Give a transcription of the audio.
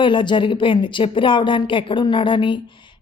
ఇలా జరిగిపోయింది. చెప్పి రావడానికి ఎక్కడున్నాడని?